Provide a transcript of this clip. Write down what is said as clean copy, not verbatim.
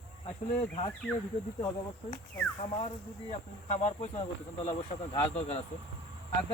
আসলে ঘাস নিয়ে ভিতর দিতে হবে অবশ্যই, কারণ খামার যদি আপনি খামার পরিচালনা করতেছেন তাহলে অবশ্যই আপনার ঘাস দরকার আছে। আর।